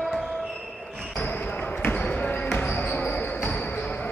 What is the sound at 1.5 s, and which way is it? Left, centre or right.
Basketball bounce, left.